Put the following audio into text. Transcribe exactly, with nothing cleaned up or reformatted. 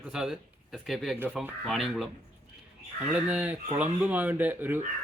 Prasad, S K P Agrofarm, Vaniyamkulam. നമ്മളിന്ന് കുളമ്പ് മാവിന്റെ ഒരു